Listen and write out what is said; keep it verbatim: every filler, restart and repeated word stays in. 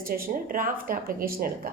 Registration draft application എടുക്കുക.